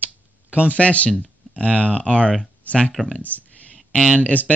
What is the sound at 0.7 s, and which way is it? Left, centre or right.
Speech, left.